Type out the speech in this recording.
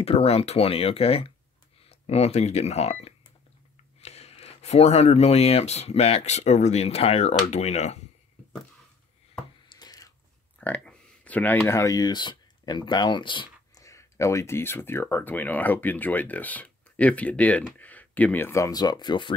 Keep it around 20, okay? I don't want things getting hot. 400 milliamps max over the entire Arduino. All right, so now you know how to use and balance LEDs with your Arduino. I hope you enjoyed this. If you did, give me a thumbs up. Feel free.